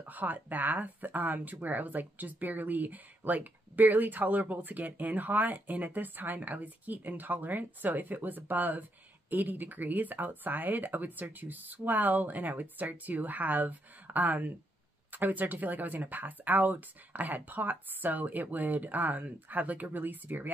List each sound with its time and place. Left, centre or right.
0.0 s speech: right